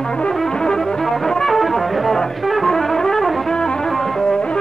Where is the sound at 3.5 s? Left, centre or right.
Left.